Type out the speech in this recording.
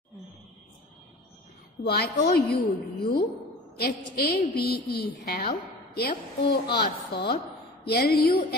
YOU you, HAVE have, FOR for, LUNCH.